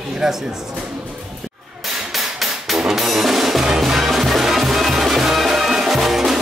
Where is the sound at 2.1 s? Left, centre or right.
Centre.